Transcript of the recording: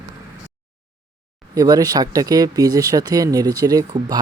এবারে শাকটাকে পেঁয়াজের সাথে নেড়েচেড়ে খুব